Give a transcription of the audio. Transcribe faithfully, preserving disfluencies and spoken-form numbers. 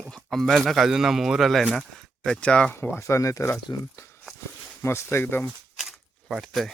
आंब्यांना काजूंना मोहर आलाय ना, त्याच्या वासाने तर अजून मस्त एकदम वाटतंय.